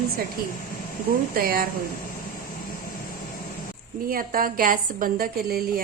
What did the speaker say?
साठी गूळ तयार होईल. मी आता गॅस बंद केलेली.